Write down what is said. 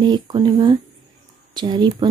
1 ନେବା, 4।